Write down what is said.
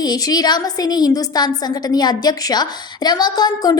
ಶ್ರೀರಾಮಸೇನೆ ಹಿಂದೂಸ್ತಾನ್ ಸಂಘಟನೆಯ ಅಧ್ಯಕ್ಷ ರಮಾಕಾಂತ್.